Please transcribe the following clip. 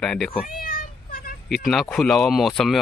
रहे हैं। देखो इतना खुला हुआ मौसम में।